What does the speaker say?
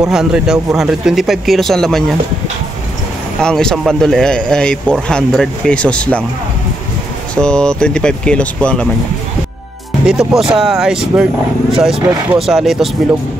400 daw, 425 kilos ang laman niya. Ang isang bundle ay 400 pesos lang. So 25 kilos po ang laman niya. Dito po sa Icebird po sa Litos Bilog.